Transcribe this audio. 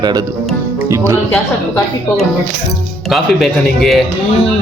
ಆಡೋದು ಇಬ್ರು. ಕಾಫಿ ಬೇಕಾ ನಿಂಗೆ?